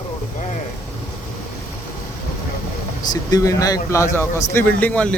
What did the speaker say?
Siddhivinayak plaza, कसली building बांधली.